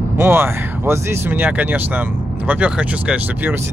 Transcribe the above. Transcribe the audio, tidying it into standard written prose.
Ой, вот здесь у меня, конечно... Во-первых, хочу сказать, что 1